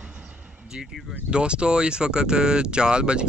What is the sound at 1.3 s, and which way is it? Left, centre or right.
Speech, right.